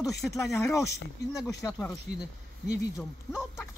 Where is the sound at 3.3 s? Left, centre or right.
Centre.